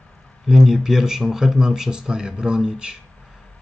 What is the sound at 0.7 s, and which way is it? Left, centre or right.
Speech, centre.